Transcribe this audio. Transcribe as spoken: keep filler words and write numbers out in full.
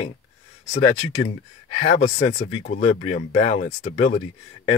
So that you can have a sense of equilibrium, balance, stability, and